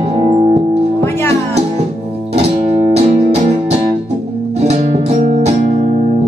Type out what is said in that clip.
Vamos allá.